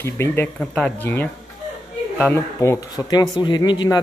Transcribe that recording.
Aqui bem decantadinha. Tá no ponto. Só tem uma sujeirinha de nada.